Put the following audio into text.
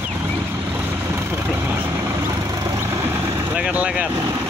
Leker-leker.